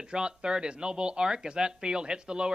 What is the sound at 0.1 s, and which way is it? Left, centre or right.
Speech, right.